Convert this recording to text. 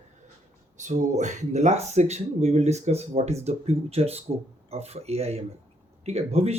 So in the last section we will discuss what is the future scope of AIML. ठीक आहे, भविष्य.